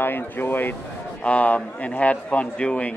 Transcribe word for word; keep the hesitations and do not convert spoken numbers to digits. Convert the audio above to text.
I enjoyed um, and had fun doing.